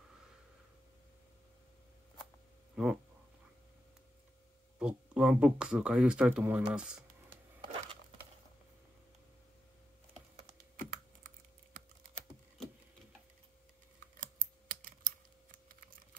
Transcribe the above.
のワンボックスを開封したいと思います。